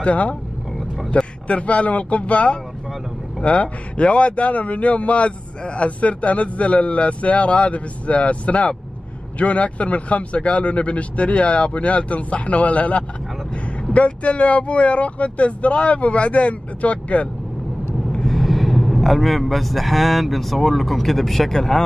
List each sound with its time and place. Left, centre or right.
0.0 s a man's voice: left
0.7 s vehicle: centre
1.1 s a man's voice: left
18.3 s speech: centre